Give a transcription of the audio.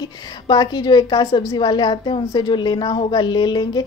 बाकी जो एक आध सब्ज़ी वाले आते हैं उनसे जो लेना होगा ले लेंगे।